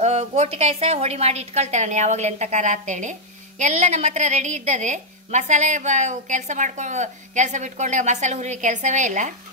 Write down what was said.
ಗೋಟಿಕಾಯಿ ಸಹ ಹೊಡಿ ಮಾಡಿ ಇಟ್ಕೊಳ್ತೇನೆ ನಾನು ಯಾವಾಗಲೂ ಎಂತ ಖಾರ ಅಂತೇಳಿ. ಎಲ್ಲ ನಮ್ಮ ಹತ್ರ ರೆಡಿ ಇದ್ದದೆ. ಮಸಾಲೆ ಕೆಲಸ ಬಿಟ್ಕೊಂಡು ಮಸಾಲೆ ಹುರಿ ಕೆಲಸವೇ ಇಲ್ಲ.